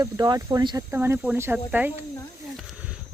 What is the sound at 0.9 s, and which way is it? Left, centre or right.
Speech, right.